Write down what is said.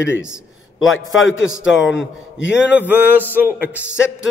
It is. Like focused on universal acceptance.